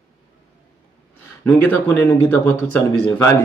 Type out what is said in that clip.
Nou gentan konnen, nou gentan pran tout sa nou bezwen. Valiz.